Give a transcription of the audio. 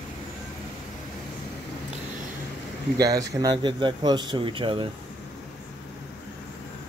You guys cannot get that close to each other.